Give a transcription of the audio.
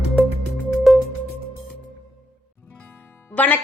வணக்கம்.